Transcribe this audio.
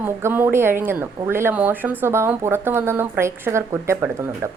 മുഖംമൂടി അഴിഞ്ഞെന്നും ഉള്ളിലെ മോശം സ്വഭാവം പുറത്തുവന്നെന്നും പ്രേക്ഷകർ കുറ്റപ്പെടുത്തുന്നുണ്ട്.